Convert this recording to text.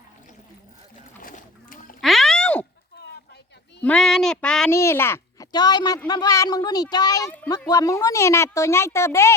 อ้าว มาเนี่ยปลานี่ล่ะ จอย มาวานมึงดูนี่จอย มากวมมึงดูนี่นะ ตัวใหญ่เติบเด้